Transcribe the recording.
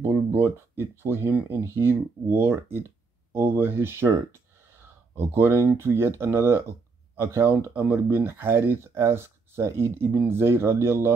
Brought it for him and he wore it over his shirt. According to yet another account, Amr bin Harith asked Sa'id ibn Zayd.